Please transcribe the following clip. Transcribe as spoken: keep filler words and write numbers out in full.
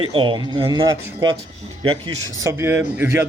O, na przykład jakiś sobie wiadomo.